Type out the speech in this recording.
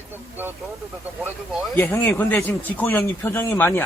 좀 조언도 좀 보내주고. 예, 형님, 근데 지금 지코 형님 표정이 많이